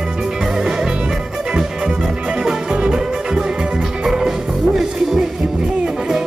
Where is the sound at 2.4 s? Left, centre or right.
Right.